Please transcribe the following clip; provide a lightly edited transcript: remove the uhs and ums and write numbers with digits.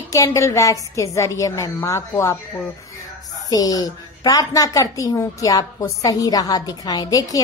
Candle wax के जरिए मैं माँ को आपको से प्रार्थना करती हूँ कि आपको सही राह दिखाएं। देखिए।